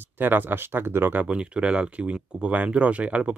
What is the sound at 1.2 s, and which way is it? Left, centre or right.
Speech, centre.